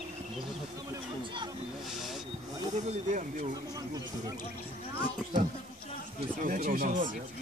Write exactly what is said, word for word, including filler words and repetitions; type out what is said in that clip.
Nije debeli Dejan bio glup što je rekao. Šta? Da se oterao nas.